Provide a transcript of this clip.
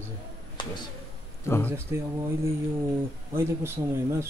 जस्तै अब अहिले यो अहिलेको समयमा।